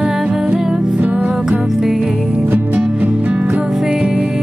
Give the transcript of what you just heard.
Ever live for coffee. Coffee.